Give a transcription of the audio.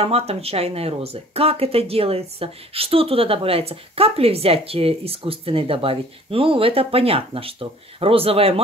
Ароматом чайной розы. Как это делается? Что туда добавляется? Капли взять искусственные добавить? Ну, это понятно, что розовое.